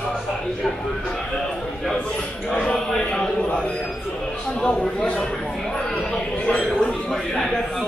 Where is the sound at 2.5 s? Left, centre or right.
Centre.